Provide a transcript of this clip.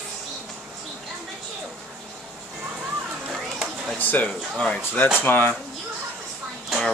Like so. Alright, so that's my